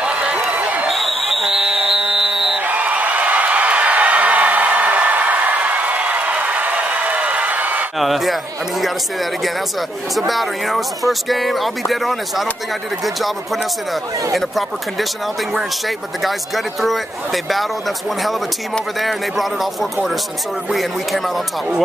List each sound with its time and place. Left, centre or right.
0.0 s a sound: centre
0.8 s buzzer: centre
2.6 s a sound: right
8.0 s speech: centre
10.1 s speech: centre
14.3 s speech: centre
16.2 s speech: centre
18.9 s speech: centre